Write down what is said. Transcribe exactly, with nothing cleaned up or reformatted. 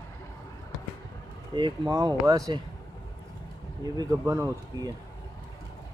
एक माह हुआ ऐसे, ये भी गब्बन हो चुकी है।